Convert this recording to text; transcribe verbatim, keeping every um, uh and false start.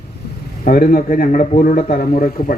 അവരിൽ നിന്നൊക്കെ ഞങ്ങളെപ്പോലുള്ള തലമുറക്ക്.